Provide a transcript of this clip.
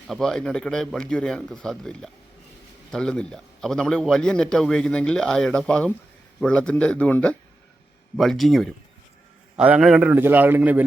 അപ്പോൾ അതിനിടയ്ക്കിടെ ബൾജ് വരാൻ സാധ്യതയില്ല, തള്ളുന്നില്ല. അപ്പോൾ നമ്മൾ വലിയ നെറ്റാണ് ഉപയോഗിക്കുന്നെങ്കിൽ ആ ഇടഭാഗം വെള്ളത്തിന്റെ ഇതുകൊണ്ട് ബൾജിങ് വരും. അതങ്ങനെ കണ്ടിട്ടുണ്ട് ചില ആളുകളിങ്ങനെ.